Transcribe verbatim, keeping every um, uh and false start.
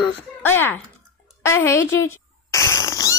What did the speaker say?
Oh yeah, I hate it.